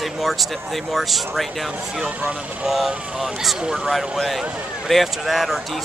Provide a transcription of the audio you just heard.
They marched right down the field running the ball and scored right away. But after that, our defense.